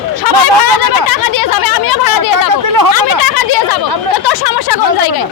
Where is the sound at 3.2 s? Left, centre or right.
Left.